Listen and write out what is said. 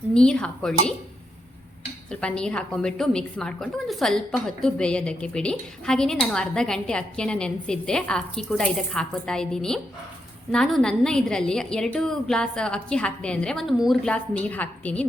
ನೀರು ಹಾಕ್ಕೊಳ್ಳಿ. ಸ್ವಲ್ಪ ನೀರು ಹಾಕ್ಕೊಂಡ್ಬಿಟ್ಟು ಮಿಕ್ಸ್ ಮಾಡಿಕೊಂಡು ಒಂದು ಸ್ವಲ್ಪ ಹೊತ್ತು ಬೇಯೋದಕ್ಕೆ ಬಿಡಿ. ಹಾಗೆಯೇ ನಾನು ಅರ್ಧ ಗಂಟೆ ಅಕ್ಕಿಯನ್ನು ನೆನೆಸಿದ್ದೆ, ಆ ಅಕ್ಕಿ ಕೂಡ ಇದಕ್ಕೆ ಹಾಕೋತಾ ಇದ್ದೀನಿ. ನಾನು ನನ್ನ ಇದರಲ್ಲಿ 2 ಗ್ಲಾಸ್ ಅಕ್ಕಿ ಹಾಕಿದೆ ಅಂದರೆ ಒಂದು 3 ಗ್ಲಾಸ್ ನೀರು ಹಾಕ್ತೀನಿ.